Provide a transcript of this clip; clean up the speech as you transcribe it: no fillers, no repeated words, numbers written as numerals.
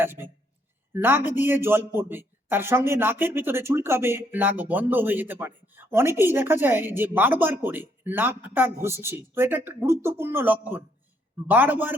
আসবে। নাক দিয়ে জল পড়বে, তার সঙ্গে নাকের ভিতরে চুলকাবে, নাক বন্ধ হয়ে যেতে পারে। অনেকেই দেখা যায় যে বারবার করে নাকটা ঘষছে, তো এটা একটা গুরুত্বপূর্ণ লক্ষণ। বারবার।